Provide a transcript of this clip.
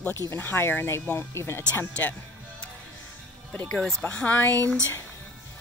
Look even higher and they won't even attempt it. But it goes behind.